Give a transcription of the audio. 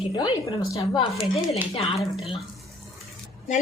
இப்போ நம்ம stove off பண்ணிட்டு இதை லைட்டாக ஆற விட்டுடலாம்.